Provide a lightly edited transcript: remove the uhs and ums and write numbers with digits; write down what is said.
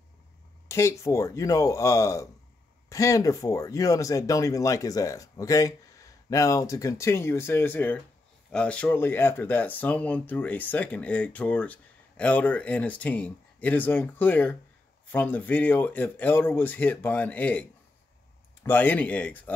Cape for, you know, pander for, you understand, don't even like his ass, okay? Now, to continue, it says here, shortly after that, someone threw a second egg towards Elder and his team. It is unclear from the video if Elder was hit by an egg, by any eggs.